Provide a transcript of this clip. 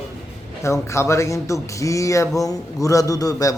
এবং খাবারে কিন্তু ঘি এবং গুঁড়া দুধও ব্যবহার।